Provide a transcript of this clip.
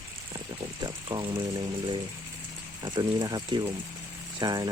อาจจะผมจับกล้องมือหนึ่งมันเลย ตัวนี้นะครับที่ผมใช้นะ